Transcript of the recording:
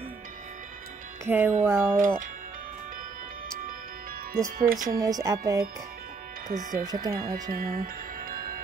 Okay, well, this person is epic because they're checking out my channel.